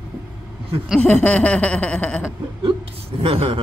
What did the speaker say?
Oops.